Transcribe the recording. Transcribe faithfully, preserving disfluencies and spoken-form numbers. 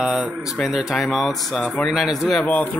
spend their timeouts. Uh, forty-niners do have all three.